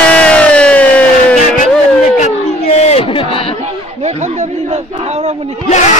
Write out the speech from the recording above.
ꯅꯣꯏ ꯈꯪꯗꯕꯅꯤꯅ ꯉꯥꯎꯔꯝꯒꯅꯤ꯫